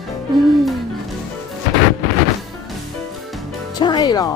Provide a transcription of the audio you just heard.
อืม ใช่เหรอ?